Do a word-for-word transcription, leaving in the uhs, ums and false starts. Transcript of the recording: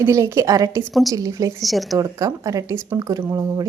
ഇതിലേക്ക് അര teaspoon chilli flakes ചേർത്ത് കൊടുക്കാം. അര ടീസ്പൂൺ കുരുമുളക് പൊടി.